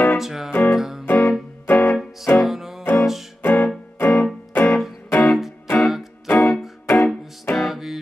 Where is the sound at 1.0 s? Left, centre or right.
Left.